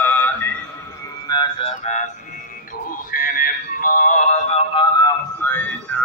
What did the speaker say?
إنك من تدخل النار فقد أخزيته.